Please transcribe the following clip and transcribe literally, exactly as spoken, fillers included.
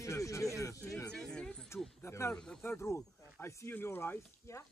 Two. The third, the third rule. I see in your eyes. Yeah.